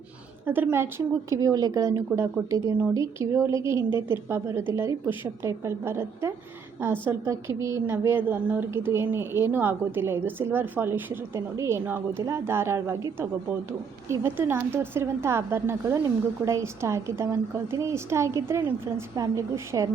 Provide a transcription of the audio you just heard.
ಅದ್ರ ಮ್ಯಾಚಿಂಗು ಕಿವಿ ಓಲೆಗಳನ್ನು ಕೂಡ ಕೊಟ್ಟಿದ್ದೀವಿ ನೋಡಿ. ಕಿವಿ ಓಲೆಗೆ ಹಿಂದೆ ತಿರ್ಪ ಬರೋದಿಲ್ಲ ರೀ, ಪುಷಪ್ ಟೈಪಲ್ಲಿ ಬರುತ್ತೆ. ಸ್ವಲ್ಪ ಕಿವಿ ನವೆಯೋದು ಅನ್ನೋರ್ಗಿದು ಏನೂ ಆಗೋದಿಲ್ಲ. ಇದು ಸಿಲ್ವರ್ ಪಾಲಿಶ್ ಇರುತ್ತೆ ನೋಡಿ, ಏನೂ ಆಗೋದಿಲ್ಲ, ಧಾರಾಳವಾಗಿ ತೊಗೋಬೋದು. ಇವತ್ತು ನಾನು ತೋರಿಸಿರುವಂಥ ಆಭರಣಗಳು ನಿಮಗೂ ಕೂಡ ಇಷ್ಟ ಆಗಿದ್ದಾವೆ ಅಂದ್ಕೊಳ್ತೀನಿ. ಇಷ್ಟ ಆಗಿದ್ದರೆ ನಿಮ್ಮ ಫ್ರೆಂಡ್ಸ್ ಫ್ಯಾಮ್ಲಿಗೂ ಶೇರ್.